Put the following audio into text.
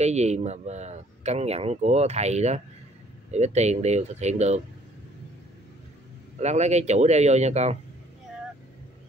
Cái gì mà căn dặn của thầy đó thì cái tiền đều thực hiện được. Lát lấy cái chuỗi đeo vô nha con. Dạ.